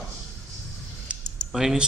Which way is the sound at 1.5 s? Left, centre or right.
Centre.